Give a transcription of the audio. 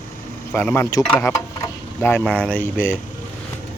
ฝาน้ำมันชุบนะครับ ได้มาใน eBay.